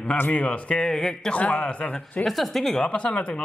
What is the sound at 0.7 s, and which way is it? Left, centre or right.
Speech, centre.